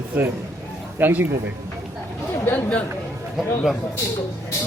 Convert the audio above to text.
네. 양심 고백. 면. 면.